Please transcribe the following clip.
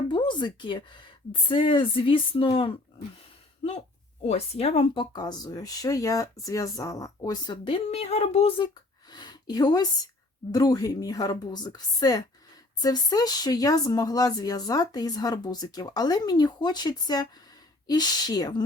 Гарбузики, це, звісно, ну, ось я вам показую, що я зв'язала. Ось один мій гарбузик і ось другий мій гарбузик. Все. Це все, що я змогла зв'язати із гарбузиків. Але мені хочеться іще.